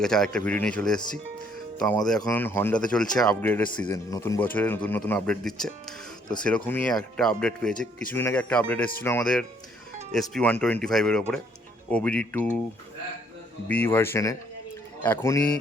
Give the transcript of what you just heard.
কাছে আরেকটা ভিডিও নিয়ে চলে এসেছি। তো আমাদের এখন হন্ডাতে চলছে আপগ্রেডের সিজন, নতুন বছরে নতুন নতুন আপডেট দিচ্ছে। তো সেরকমই একটা আপডেট পেয়েছে। কিছুদিন আগে একটা আপডেট এসেছিলো আমাদের SP 125-এর ওপরে OBD2B ভার্সনে। এখনই।